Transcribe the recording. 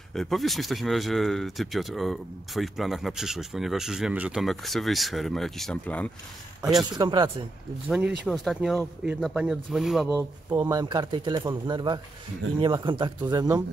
Powiedz mi w takim razie ty, Piotr, o twoich planach na przyszłość, ponieważ już wiemy, że Tomek chce wyjść z Hery, ma jakiś tam plan. A ja szukam pracy. Dzwoniliśmy ostatnio, jedna pani oddzwoniła, bo połamałem kartę i telefon w nerwach i nie ma kontaktu ze mną.